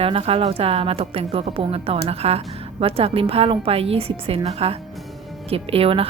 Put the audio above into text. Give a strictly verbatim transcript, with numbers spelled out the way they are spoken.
แล้วนะคะ เราจะมาตกแต่งตัวกระโปรงกันต่อนะคะ วัดจากริมผ้าลงไป ยี่สิบ เซนนะคะ เก็บเอวนะคะ